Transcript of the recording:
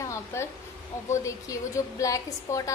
यहाँ पर। और वो देखिए वो जो ब्लैक स्पॉट।